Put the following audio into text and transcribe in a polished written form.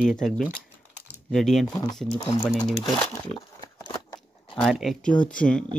দিয়ে থাকবে radiant pharmaceutical company limited. আর একটি হচ্ছে।